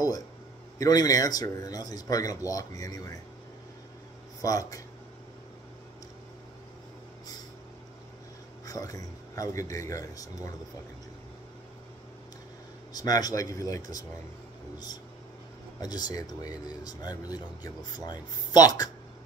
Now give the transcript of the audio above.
It. He don't even answer or nothing. He's probably gonna block me anyway. Fuck. Fucking have a good day, guys. I'm going to the fucking gym. Smash like if you like this one. I just say it the way it is, and I really don't give a flying fuck.